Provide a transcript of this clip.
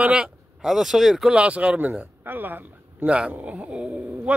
هذا صغير، كلها أصغر منها. الله الله. نعم.